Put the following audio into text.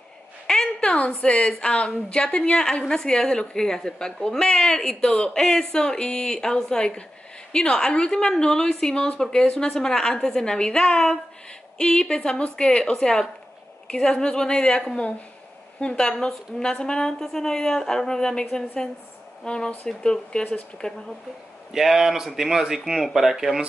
Entonces, ya tenía algunas ideas de lo que quería hacer para comer y todo eso. Y I was like, al último no lo hicimos porque es una semana antes de Navidad. Y pensamos que, o sea, quizás no es buena idea como juntarnos una semana antes de Navidad. I don't know if that makes any sense. No sé si tú quieres explicar mejor. Ya nos sentimos así como para que vamos.